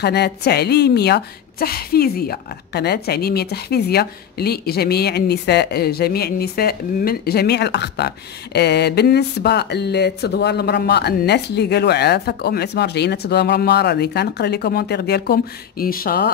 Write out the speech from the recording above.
قناة تعليمية تحفيزيه، قناة تعليمية تحفيزيه لجميع النساء، جميع النساء من جميع الأقطار. بالنسبة للتدوار المرمى، الناس اللي قالوا عافاك ام عثمان رجعينا التدوار المرمى، راني كنقرا les commentaires ديالكم ان شاء.